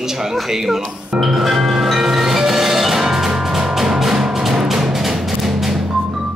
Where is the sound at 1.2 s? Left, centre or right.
Centre.